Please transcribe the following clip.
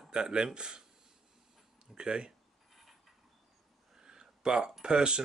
That length, okay. But personally,